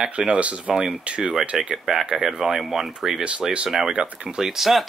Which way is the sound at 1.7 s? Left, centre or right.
Centre.